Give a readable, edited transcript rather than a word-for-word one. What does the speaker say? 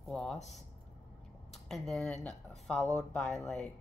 Gloss, and then followed by like